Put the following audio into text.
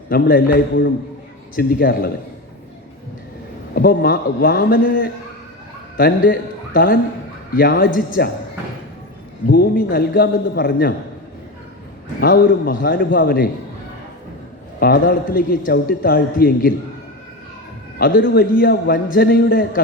നമ്മളെല്ലായ്പ്പോഴും ചിന്തിക്കാറുള്ളത്. അപ്പോൾ വാമനനെ താൻ യാചിച്ച ഭൂമി നൽകാമെന്ന് പറഞ്ഞ ആ ഒരു മഹാനുഭാവനെ പാതാളത്തിലേക്ക് ചവിട്ടിത്താഴ്ത്തിയെങ്കിൽ അതൊരു വലിയ വഞ്ചനയുടെ.